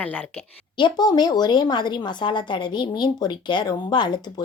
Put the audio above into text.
நல்லா இருக்கேன். எப்போவுமே ஒரே மாதிரி மசாலா தடவி மீன் பொரிக்க ரொம்ப அலுத்து.